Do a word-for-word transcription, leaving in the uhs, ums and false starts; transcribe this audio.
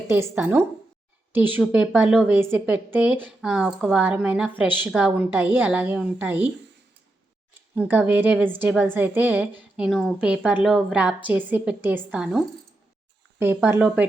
పెట్టేస్తాను. టిష్యూ పేపర్లో వేసి పెడితే ఒక వారమైనా ఫ్రెష్గా ఉంటాయి, అలాగే ఉంటాయి. ఇంకా వేరే వెజిటేబుల్స్ అయితే నేను పేపర్లో వ్రాప్ చేసి పెట్టేస్తాను. పేపర్లో.